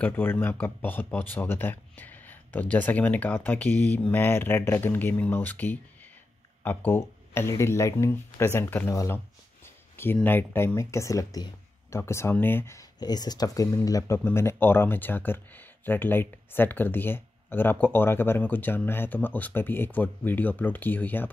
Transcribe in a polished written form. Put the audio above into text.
Cut world में आपका बहुत बहुत स्वागत है। तो जैसा कि मैंने कहा था कि मैं red dragon gaming mouse की आपको LED lightning present करने वाला हूँ कि नाइट टाइम में कैसे लगती है। तो आपके सामने Asus tough gaming laptop में मैंने ऑरा में जाकर red light set कर दी है। अगर आपको ऑरा के बारे में कुछ जानना है तो मैं उस पर भी एक वीडियो अपलोड की हुई है, आप।